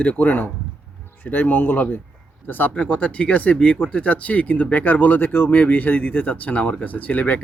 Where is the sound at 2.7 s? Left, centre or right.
Centre.